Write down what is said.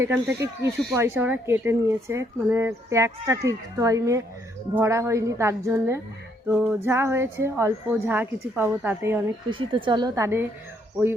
এখান থেকে কিছু পয়সা ওরা কেটে নিয়েছে, মানে ট্যাক্সটা ঠিক টাইমে ভরা হয়নি তার জন্যে। তো যা হয়েছে অল্প যা কিছু পাবো তাতেই অনেক খুশি। তো চলো তাদের ওই।